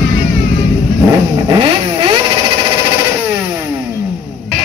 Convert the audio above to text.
(no speech)